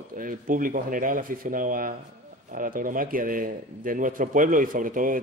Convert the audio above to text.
El público en general aficionado a la tauromaquia de nuestro pueblo y sobre todo de